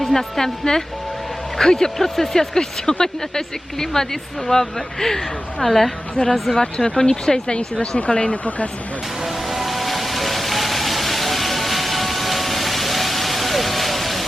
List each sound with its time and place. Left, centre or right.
0.0 s speech: centre
6.2 s speech: left
6.5 s speech: centre
7.8 s speech: left
8.4 s speech: left
9.2 s vehicle: centre